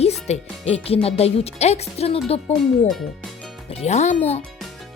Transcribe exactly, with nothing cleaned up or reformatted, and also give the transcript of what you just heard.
Які надають екстрену допомогу прямо.